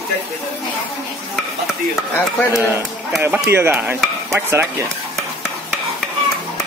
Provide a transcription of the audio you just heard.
À, quét đi. Bắt tia cả, quách slack kìa.